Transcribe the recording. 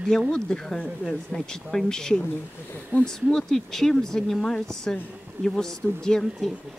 Для отдыха, значит, помещение. Он смотрит, чем занимаются его студенты.